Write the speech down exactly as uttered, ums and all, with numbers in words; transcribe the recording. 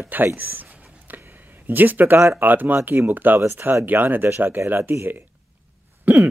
अट्ठाईस। जिस प्रकार आत्मा की मुक्तावस्था ज्ञान दशा कहलाती है।